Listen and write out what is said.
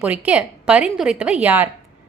பொறிக்க பரிந்துரைத்தவர் யார்?